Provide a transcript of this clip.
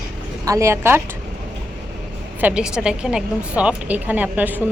আলিয়া কাট ফ্যাব্রিক্সটা দেখেন একদম সফট। এখানে আপনার সুন্দর।